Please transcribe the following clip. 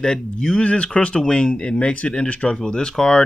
That uses Crystal Wing and makes it indestructible. This card